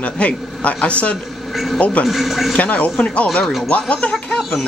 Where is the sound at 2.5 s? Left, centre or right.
Left.